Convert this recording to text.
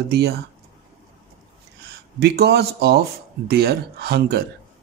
दिया। Because of their hunger.